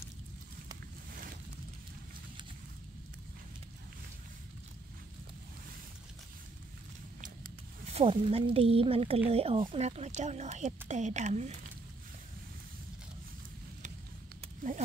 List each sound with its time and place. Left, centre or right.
7.8 s speech: right